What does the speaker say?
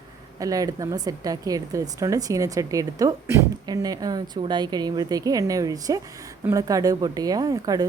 എല്ലാം എടുത്ത് നമ്മൾ സെറ്റാക്കി എടുത്ത് വെച്ചിട്ടുണ്ട്. ചീനച്ചട്ടി എടുത്തു. എണ്ണ ചൂടായി കഴിയുമ്പോഴത്തേക്ക് എണ്ണ ഒഴിച്ച് നമ്മൾ കടുക് പൊട്ടിക്കുക. കടുക്.